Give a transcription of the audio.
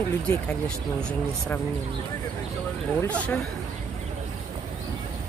Людей, конечно, уже несравненно больше.